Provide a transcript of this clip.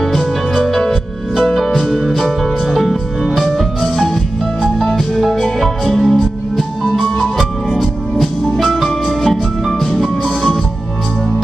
(no speech)